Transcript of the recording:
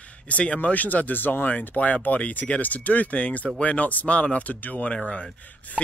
You see, emotions are designed by our body to get us to do things that we're not smart enough to do on our own.